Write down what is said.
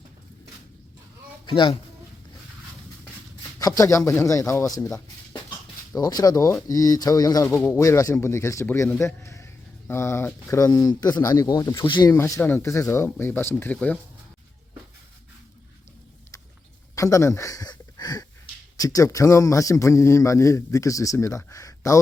그냥 갑자기 한번 영상에 담아봤습니다. 또 혹시라도 이 저 영상을 보고 오해를 하시는 분들이 계실지 모르겠는데 그런 뜻은 아니고 좀 조심하시라는 뜻에서 말씀을 드렸고요. 판단은 직접 경험하신 분이만이 느낄 수 있습니다.